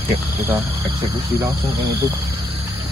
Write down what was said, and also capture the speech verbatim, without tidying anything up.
Yuk, kita eksekusi langsung yang itu.